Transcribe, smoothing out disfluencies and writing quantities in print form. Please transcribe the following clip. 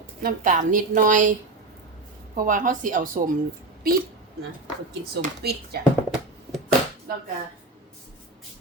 น้ำตาลนิดหน่อย เพราะว่าเขาสิเอาส้มปิดนะเขากินส้มปิดจ้ะ แล้วก็